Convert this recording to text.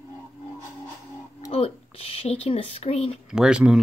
Oh, it's shaking the screen. Where's Moon?